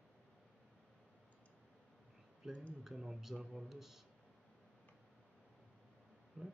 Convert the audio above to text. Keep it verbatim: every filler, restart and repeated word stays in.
Plane, you can observe all this, right?